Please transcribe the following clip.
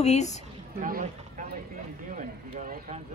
Movies. Kind of like being human. You got all kinds of.